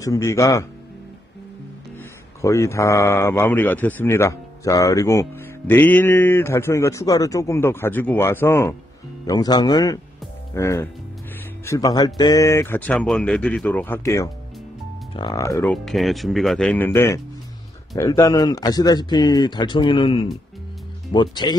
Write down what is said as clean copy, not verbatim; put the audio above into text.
준비가 거의 다 마무리가 됐습니다. 자, 그리고 내일 달총이가 추가로 조금 더 가지고 와서 영상을 실방할 때 같이 한번 내드리도록 할게요. 자, 이렇게 준비가 되어 있는데, 일단은 아시다시피 달총이는 뭐 제일